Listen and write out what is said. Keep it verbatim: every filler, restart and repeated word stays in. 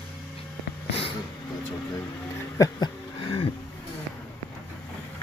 That's okay.